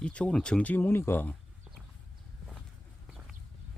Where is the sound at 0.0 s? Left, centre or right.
Left.